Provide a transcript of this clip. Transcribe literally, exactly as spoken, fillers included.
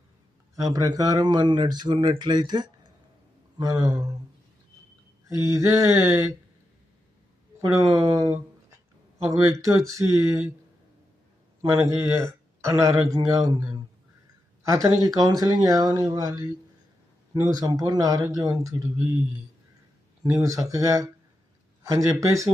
ఆ ప్రకారం మనం నడుచుకున్నట్లయితే మనం ఇదే ఇప్పుడు ఒక వ్యక్తి వచ్చి మనకి అనారోగ్యంగా ఉందండి, అతనికి కౌన్సిలింగ్ ఏమని ఇవ్వాలి? నువ్వు సంపూర్ణ ఆరోగ్యవంతుడివి, నువ్వు చక్కగా అని చెప్పేసి.